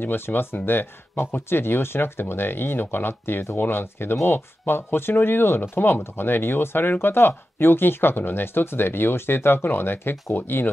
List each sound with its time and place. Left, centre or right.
0.0 s speech: left